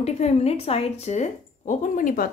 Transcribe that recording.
25 minutes ஆயிடுச்சு. Open பண்ணி பார்த்தா.